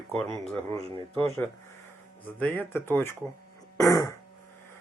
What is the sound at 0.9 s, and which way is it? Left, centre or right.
Speech, centre.